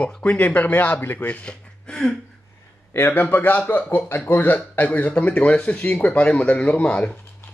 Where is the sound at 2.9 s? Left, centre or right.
Left.